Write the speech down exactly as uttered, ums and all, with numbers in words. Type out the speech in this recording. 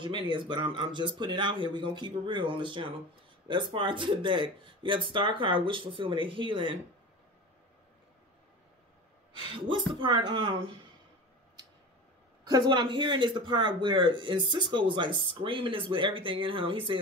Geminians, but I'm, I'm just putting it out here. We're going to keep it real on this channel. Let's part the deck. You have Star card, wish fulfillment and healing. What's the part? Um, because what I'm hearing is the part where, and Cisco was like screaming this with everything in him. He said,